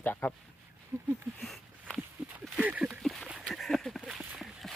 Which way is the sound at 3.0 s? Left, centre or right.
Centre.